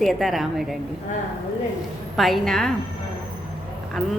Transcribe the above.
సీతారాముడండి. పైన.